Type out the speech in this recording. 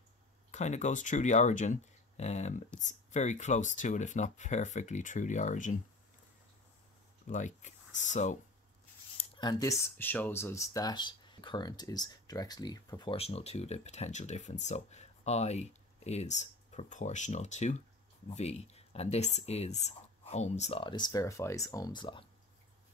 Kind of goes through the origin. It's very close to it, if not perfectly through the origin, like so. And this shows us that current is directly proportional to the potential difference. So I is proportional to V, and this is Ohm's law. This verifies Ohm's law.